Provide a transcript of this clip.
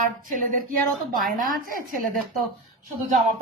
ছেলেদের কি আর অত বায়না আছে? ছেলেদের তো শুধু জামা।